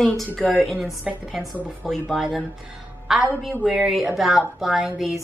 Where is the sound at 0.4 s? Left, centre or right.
Centre.